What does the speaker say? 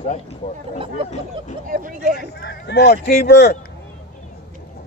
Every game. Come on, keeper.